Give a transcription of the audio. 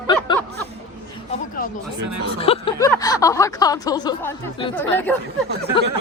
Avokado. Avokadolu. Lütfen.